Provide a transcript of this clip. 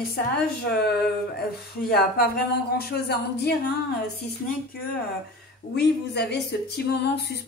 Message, il n'y a pas vraiment grand-chose à en dire, hein, si ce n'est que oui, vous avez ce petit moment suspendu.